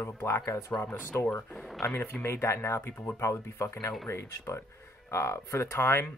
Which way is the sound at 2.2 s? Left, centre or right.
Left.